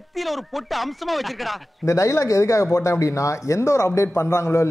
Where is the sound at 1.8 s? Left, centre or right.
Left.